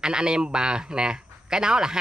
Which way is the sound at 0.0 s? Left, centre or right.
Centre.